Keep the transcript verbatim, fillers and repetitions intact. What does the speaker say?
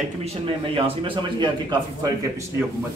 Commission में मैं यहाँ से मैं समझ गया कि काफ़ी फ़र्क है पिछली हुकूमत।